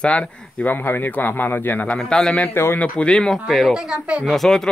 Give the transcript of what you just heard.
Y vamos a venir con las manos llenas. Lamentablemente hoy no pudimos, pero nosotros.